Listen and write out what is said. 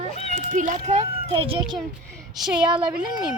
Plaka TC kim şeyi alabilir miyim?